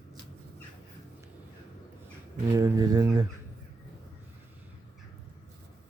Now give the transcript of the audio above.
Ini.